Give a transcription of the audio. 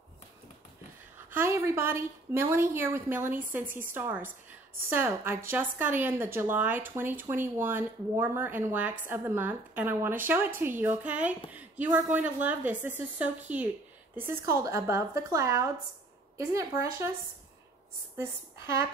Hi everybody, Melanie here with Melanie Scentsy Stars. So I just got in the July 2021 Warmer and Wax of the Month, and I want to show it to you, okay? You are going to love this. This is so cute. This is called Above the Clouds. Isn't it precious? This happy